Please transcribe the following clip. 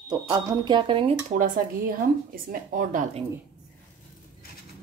तो अब हम क्या करेंगे, थोड़ा सा घी हम इसमें और डाल देंगे।